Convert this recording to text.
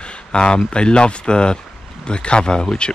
They love the cover which it